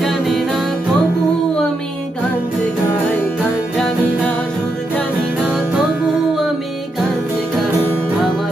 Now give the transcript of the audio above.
জানি না তবু আমি গান যে গাই, গান জানি না সুর জানি না তবু আমি গান যে গাই। আমার।